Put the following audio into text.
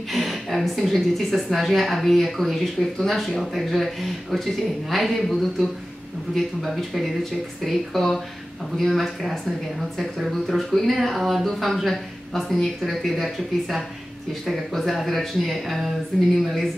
Ja myslím, že deti sa snažia, aby ako Ježiško ich tu našiel, takže určite ich nájde, bude tu babička, dedeček, strýko a budeme mať krásne Vianoce, ktoré budú trošku iné, ale dúfam, že vlastne niektoré tie darčeky sa tiež tak ako zázračne.